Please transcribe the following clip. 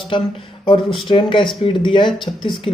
ton और उस train का स्पीड दिया है 36